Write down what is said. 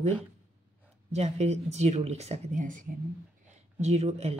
جاں فیر 0 لکھ سکدے ہاں اسیں ایہنوں، 0 L۔